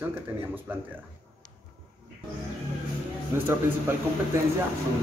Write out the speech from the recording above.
Que teníamos planteada. Nuestra principal competencia son